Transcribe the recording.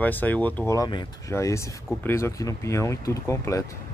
Vai sair o outro rolamento. Já esse ficou preso aqui no pinhão e tudo completo.